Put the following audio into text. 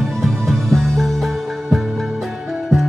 (no speech)